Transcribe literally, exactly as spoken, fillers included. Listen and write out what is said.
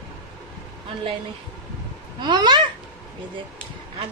অনলাইনে। মামা, এই যে।